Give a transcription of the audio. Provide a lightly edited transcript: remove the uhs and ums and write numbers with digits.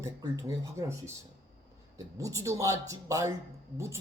댓글을 통해 확인할 수 있어요. 근데 묻지도 말.